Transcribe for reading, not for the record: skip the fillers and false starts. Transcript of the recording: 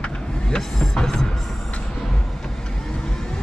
Yes.